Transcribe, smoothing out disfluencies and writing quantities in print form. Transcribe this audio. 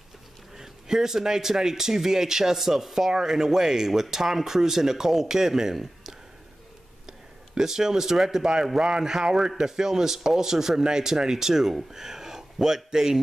Here's a 1992 VHS of Far and Away with Tom Cruise and Nicole Kidman. This film is directed by Ron Howard. The film is also from 1992. What They